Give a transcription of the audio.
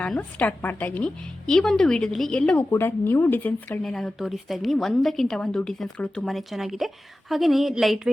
ನಾನು ಸ್ಟಾರ್ಟ್ ಮಾಡ್ತಾ ಇದ್ದೀನಿ. ಈ ಒಂದು ವಿಡಿಯೋದಲ್ಲಿ ಎಲ್ಲವೂ ಕೂಡ ನ್ಯೂ ಡಿಸೈನ್ಸ್ಗಳನ್ನೇ ನಾನು ತೋರಿಸ್ತಾ ಇದ್ದೀನಿ. ಒಂದಕ್ಕಿಂತ ಒಂದು ಡಿಸೈನ್ಸ್ಗಳು ತುಂಬಾ ಚೆನ್ನಾಗಿದೆ. ಹಾಗೆಯೇ ಲೈಟ್.